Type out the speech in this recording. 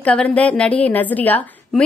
கவர்ந்த நடிகை நஸ்ரியா.